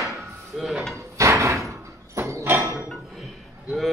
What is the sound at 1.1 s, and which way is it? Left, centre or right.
Door, right.